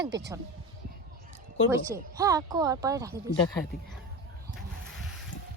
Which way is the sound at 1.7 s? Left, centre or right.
Centre.